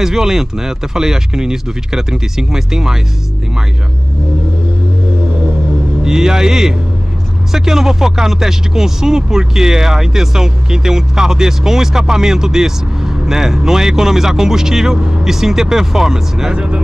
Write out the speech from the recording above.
Violento, né? Eu até falei, acho que no início do vídeo que era 35, mas tem mais já. E aí, isso aqui eu não vou focar no teste de consumo, porque a intenção, quem tem um carro desse, com um escapamento desse, né, não é economizar combustível, e sim ter performance, né?